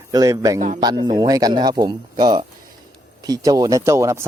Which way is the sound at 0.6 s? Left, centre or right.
Right.